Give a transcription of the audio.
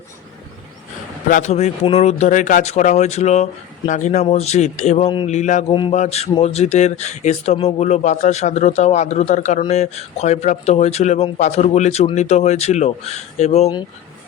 প্রাথমিক পুনরুদ্ধারের কাজ করা হয়েছিল। নাগিনা মসজিদ এবং লীলা গম্বুজ মসজিদের স্তম্ভগুলো বাতাস, আর্দ্রতা ও আর্দ্রতার কারণে ক্ষয়প্রাপ্ত হয়েছিল এবং পাথরগুলি চূর্ণিত হয়েছিল এবং।